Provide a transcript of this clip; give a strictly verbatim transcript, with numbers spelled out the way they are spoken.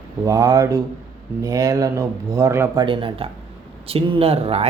వాడు నేలను బోర్లపడినట. చిన్న రాయి.